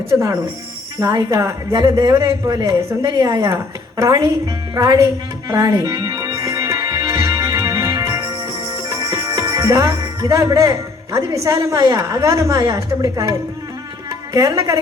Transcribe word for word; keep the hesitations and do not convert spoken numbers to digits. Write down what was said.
കൊച്ചുനാണു. നായിക ജലദേവതയെ പോലെ സുന്ദരിയായ റാണി റാണി റാണി. ഇതാ ഇതാ ഇവിടെ അതിവിശാലമായ അഗാധമായ അഷ്ടമുടിക്കായൽ. കേരളക്കര.